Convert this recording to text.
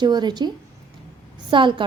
वर याची साल काढ.